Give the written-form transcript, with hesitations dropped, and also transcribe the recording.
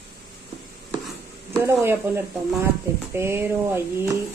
Yo le voy a poner tomate, pero allí